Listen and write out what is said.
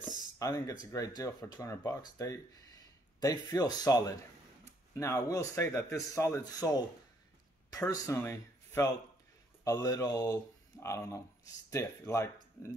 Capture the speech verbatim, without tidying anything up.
I think it's a great deal for two hundred bucks. They, they feel solid. Now, I will say that this solid sole personally felt a little, I don't know, stiff. Like,